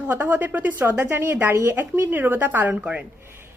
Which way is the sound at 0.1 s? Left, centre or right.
Right.